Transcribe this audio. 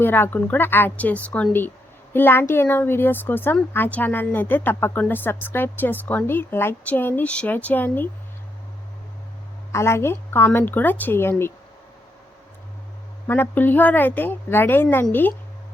ఆకును కూడా యాడ్ చేసుకోండి. ఇలాంటి ఎన్నో వీడియోస్ కోసం ఆ ఛానల్ని అయితే తప్పకుండా సబ్స్క్రైబ్ చేసుకోండి, లైక్ చేయండి, షేర్ చేయండి, అలాగే కామెంట్ కూడా చేయండి. మన పులిహోర అయితే రెడీ అయిందండి.